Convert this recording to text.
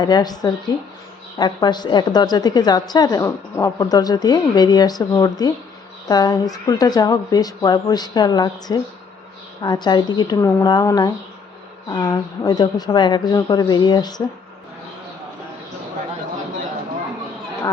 বাইরে আসছে আর কি। এক পাশ এক দরজা থেকে যাচ্ছে আর অপর দরজা দিয়ে বেরিয়ে আসছে ভোট দিয়ে। তা স্কুলটা যা হোক বেশ পরিষ্কার লাগছে, আর চারিদিকে একটু নোংরাও নাই। আর ওই দেখো সবাই এক একজন করে বেরিয়ে আসছে।